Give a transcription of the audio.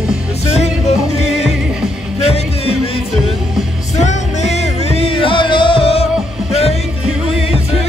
신동기 KT 위즈 승리 위하여 KT 위즈.